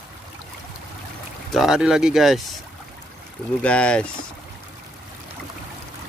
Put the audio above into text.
Cari lagi guys. Tunggu guys.